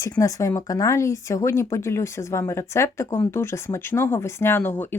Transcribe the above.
Всіх на своєму каналі. Сьогодні поділюся з вами рецептиком дуже смачного весняного і